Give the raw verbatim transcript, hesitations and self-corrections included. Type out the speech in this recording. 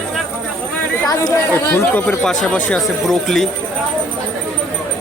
এই ফুলকপির পাশাপাশি আছে ব্রোকলি।